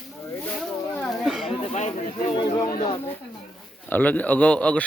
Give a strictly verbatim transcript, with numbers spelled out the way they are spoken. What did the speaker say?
অগ।